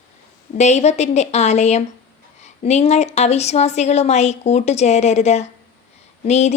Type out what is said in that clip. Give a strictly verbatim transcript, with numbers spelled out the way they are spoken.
ദൈവത്തിന്റെ ആലയം. നിങ്ങൾ അവിശ്വാസികളുമായി കൂട്ടുചേരരുത്. നീതി.